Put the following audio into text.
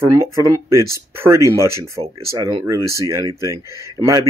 For them, it's pretty much in focus. I don't really see anything. It might be.